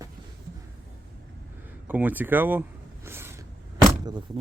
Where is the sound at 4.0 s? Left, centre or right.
Centre.